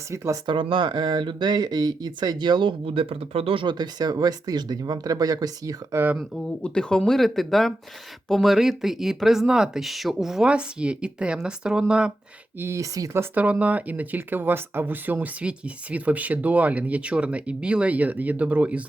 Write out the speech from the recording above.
Світла сторона людей, і цей діалог буде продовжуватися весь тиждень. Вам треба якось їх утихомирити, да, помирити і признати, що у вас є і темна сторона, і світла сторона, і не тільки у вас, а в усьому світі. Світ вообще дуален, є чорне і біле, є добро і зло.